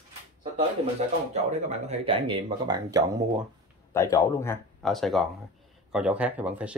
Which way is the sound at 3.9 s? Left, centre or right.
Centre.